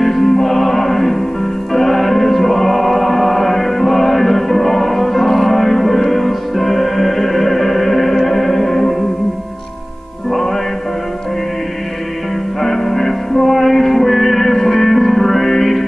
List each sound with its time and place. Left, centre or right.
0.0 s music: centre
12.5 s music: centre